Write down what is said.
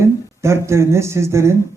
Dertlerini, sizlerin.